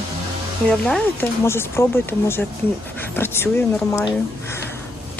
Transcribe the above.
Уявляєте? Може, спробуйте, може, працює нормально.